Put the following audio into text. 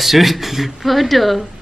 Bodoh.